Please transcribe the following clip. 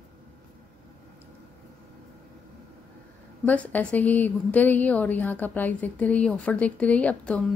बस ऐसे ही घूमते रहिए और यहाँ का प्राइस देखते रहिए, ऑफर देखते रहिए। अब तो हम